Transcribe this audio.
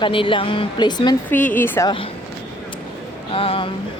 Kanilang placement fee is